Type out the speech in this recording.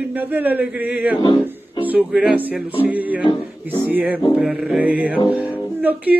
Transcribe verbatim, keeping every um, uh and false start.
De la alegría, su gracia lucía y siempre reía. No quiero.